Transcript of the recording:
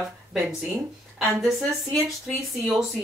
Benzene, and this is CH3COCl.